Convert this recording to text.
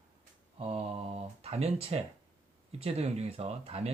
다면체, 입체도형 중에서